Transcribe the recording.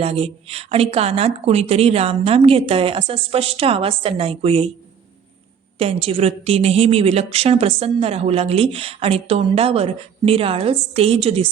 लागे आणि कानात कुणीतरी रामनाम घेत आहे असा स्पष्ट आवाज त्यांना ऐकू येई. त्यांची वृत्ती नेहमी विलक्षण प्रसन्न राहू लागली आणि तोंडावर निराळच तेज दिसू.